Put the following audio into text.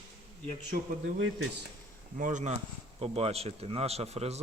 Якщо подивитись, можна побачити наша фреза.